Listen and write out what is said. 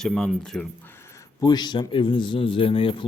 İşlemi anlatıyorum. Bu işlem evinizin üzerine yapılmış.